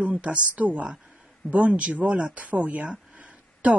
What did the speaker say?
Voluntas tua, bądź wola Twoja, to.